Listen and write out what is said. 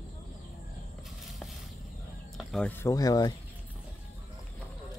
Rồi xuống heo ơi.